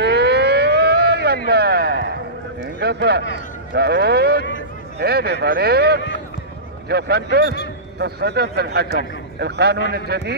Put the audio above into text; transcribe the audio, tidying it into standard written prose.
يلا تنقطع، تعود لفريق جوفنتوس، تصدم في الحكم. القانون الجديد.